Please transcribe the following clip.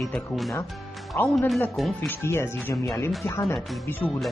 لتكون عونا لكم في اجتياز جميع الامتحانات بسهولة.